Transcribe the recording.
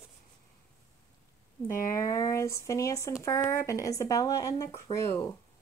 There is Phineas and Ferb and Isabella and the crew.